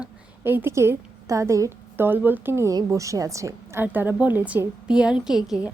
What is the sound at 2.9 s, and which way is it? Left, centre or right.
Speech, right.